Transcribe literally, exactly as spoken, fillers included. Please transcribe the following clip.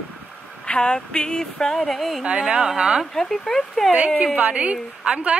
Happy Friday night. I know, huh? Happy birthday. Thank you, buddy. I'm glad.